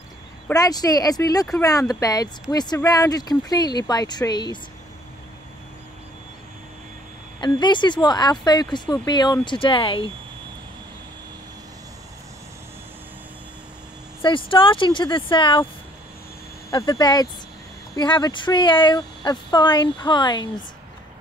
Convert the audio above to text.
But actually, as we look around the beds, we're surrounded completely by trees. And this is what our focus will be on today. So starting to the south of the beds, we have a trio of fine pines.